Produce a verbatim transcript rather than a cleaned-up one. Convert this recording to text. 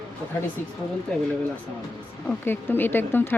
Thirty six পর্যন্ত available আছে আমাদের কাছে। ওকে, একদম এটা একদম।